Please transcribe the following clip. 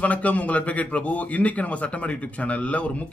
வணக்கம், உங்கள் அட்வொகேட் பிரபு. இன்னைக்கு நம்ம சட்டமேடை யூடியூப் சேனல்ல ஒரு